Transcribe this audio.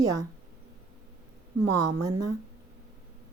Мамина.